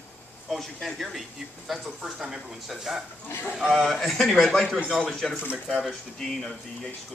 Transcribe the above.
Oh, she can't hear me. That's the first time everyone said that. Anyway, I'd like to acknowledge Jennifer McTavish, the Dean of the Yates School.